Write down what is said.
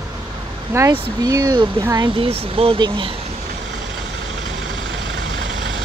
Nice view behind this building.